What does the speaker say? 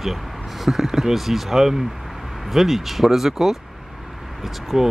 It was his home village. What is it called? It's called.